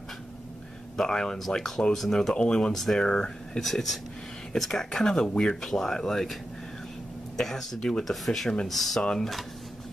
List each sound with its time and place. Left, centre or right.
0.9 s speech: centre
2.7 s speech: centre
7.3 s speech: centre